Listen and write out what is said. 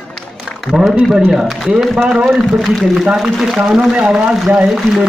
बहुत ही बढ़िया। एक बार और इस बच्ची के लिए, ताकि इसके कानों में आवाज जाए कि मेरी।